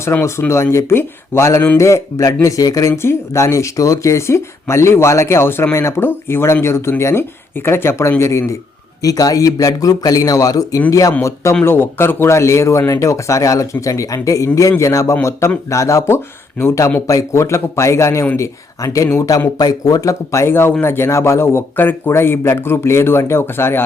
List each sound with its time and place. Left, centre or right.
0.1 s speech: left
9.0 s speech: left
11.2 s speech: left
19.5 s speech: left